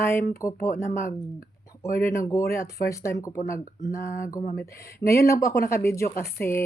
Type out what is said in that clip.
Time ko po na mag-order ng Gore at first time ko po na gumamit. Ngayon lang po ako naka-video kasi.